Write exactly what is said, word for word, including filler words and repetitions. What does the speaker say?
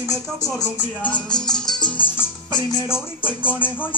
Me tocó rumbear. Primero brincó el conejo.